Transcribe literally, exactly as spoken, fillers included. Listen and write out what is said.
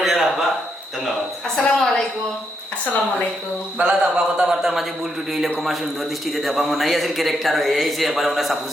রাখবা। ধন্যবাদ। আসসালামু আলাইকুম। আসসালামু আলাইকুম। বালা তাপা কথাবার্তার মাঝে ভুল টুটি হইলে কমা সুন্দর দৃষ্টিতে দেখবা। মনে আছিল ক্যারেক্টার হয়ে আইছে, একবার ওরা সাপোজ।